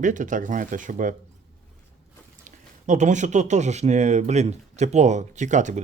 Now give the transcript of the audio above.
Так, знаєте, щоб. Ну, тому що то теж ж не, блін, тепло тікати буде.